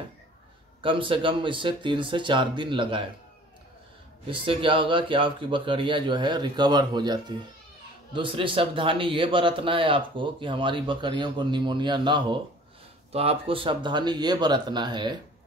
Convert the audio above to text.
कम से कम इसे 3 से 4 दिन लगाएं। इससे क्या होगा कि आपकी बकरियां जो है रिकवर हो जाती है। दूसरी सावधानी ये बरतना है आपको कि हमारी बकरियों को निमोनिया ना हो, तो आपको सावधानी ये बरतना है।